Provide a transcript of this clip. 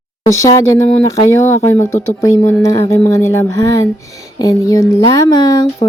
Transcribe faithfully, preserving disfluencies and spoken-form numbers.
So siya, dyan na muna kayo. Ako'y magtutupoy muna ng aking mga nilabhan. And yun lamang for